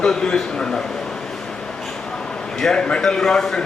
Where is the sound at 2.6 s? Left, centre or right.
Centre.